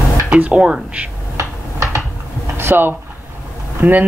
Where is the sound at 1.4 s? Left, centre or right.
Right.